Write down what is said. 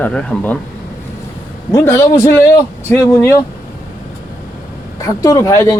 한번 문 닫아 보실래요? 뒤에 문이요? 각도를 봐야 되니까.